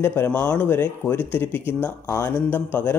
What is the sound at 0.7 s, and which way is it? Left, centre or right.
A man's voice, left.